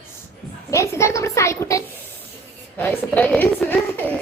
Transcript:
Guys, ഇതാണ് നമ്മുടെ സായിക്കുട്ടൻ. Guys, ഇത്ര ഗൈസ്.